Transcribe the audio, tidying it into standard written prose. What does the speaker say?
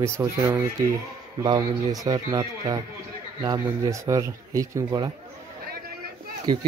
सोच रहे होंगे कि बाबा मुंजेश्वर नाथ का नाम मुंजेश्वर ही क्यों पड़ा, क्योंकि।